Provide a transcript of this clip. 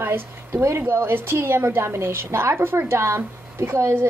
The way to go is TDM or Domination. Now I prefer Dom because